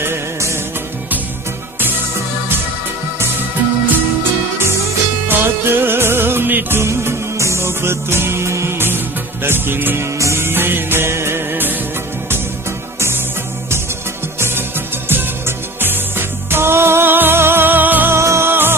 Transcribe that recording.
අද මිටුම් ඔබතුම් දකින්නේ නෑ.